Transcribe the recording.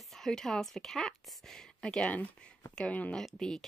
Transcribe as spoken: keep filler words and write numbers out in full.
Hotels for Cats, again, going on the, the